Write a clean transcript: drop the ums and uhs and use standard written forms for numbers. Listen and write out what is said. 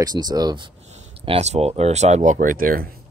Sections of asphalt or sidewalk right there.